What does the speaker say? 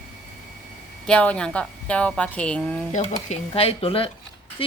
แจ่วหยังก็ แจ่วปลาเข็ง แจ่วปลาเข็งไข่ตัวละ